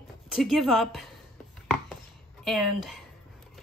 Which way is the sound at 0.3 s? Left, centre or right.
Centre.